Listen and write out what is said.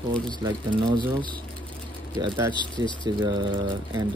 Call this like the nozzles. You attach this to the end.